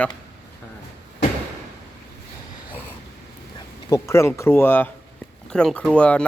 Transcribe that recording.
เนาะ ใช่ พวกเครื่องครัว เครื่องครัว